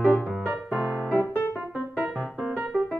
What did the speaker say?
(no speech)